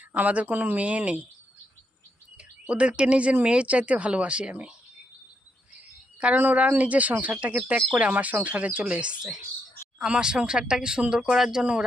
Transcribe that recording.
আমাদের কোনো মেয়ে নেই। ওদেরকে নিজের মেয়ের চাইতে ভালোবাসি আমি, কারণ ওরা নিজের সংসারটাকে ত্যাগ করে আমার সংসারে চলে এসছে। আমার সংসারটাকে সুন্দর করার জন্য ওরা।